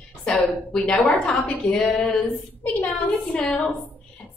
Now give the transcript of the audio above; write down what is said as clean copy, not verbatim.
So we know our topic is Mickey Mouse. Mickey Mouse.